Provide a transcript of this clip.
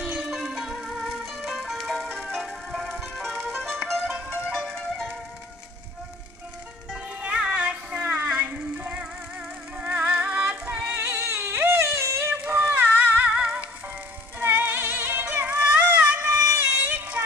呀山呀北望，泪呀泪。